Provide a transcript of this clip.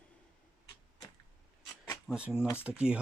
Ось він у нас такий.